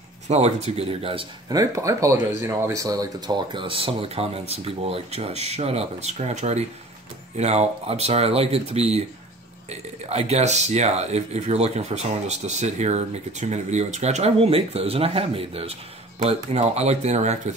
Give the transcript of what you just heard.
It's not looking too good here, guys. And I apologize. You know, obviously I like to talk. Some of the comments, some people are like, just shut up and scratch already. You know, I'm sorry. I like it to be, I guess, yeah, if you're looking for someone just to sit here and make a 2-minute video and scratch, I will make those, and I have made those. But, you know, I like to interact with